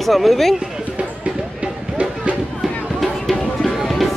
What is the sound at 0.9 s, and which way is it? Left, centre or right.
Music, right.